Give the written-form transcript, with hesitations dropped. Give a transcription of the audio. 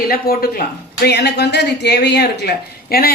போட்டுக்கலாம். இப்போ எனக்கு வந்து அது தேவையாக இருக்கல. ஏன்னா